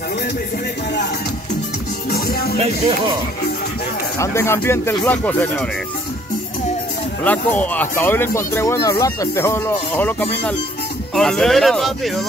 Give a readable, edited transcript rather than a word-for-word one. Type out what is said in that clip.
Anda en ambiente el flaco, señores. Flaco, hasta hoy le encontré bueno al flaco. Este solo camina acelerado.